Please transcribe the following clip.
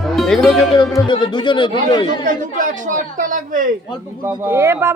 এগুলো যোগে, ওগুলো যোগে, দুজনে দুটোই। দুটো 108টা লাগবে। এ বাবা।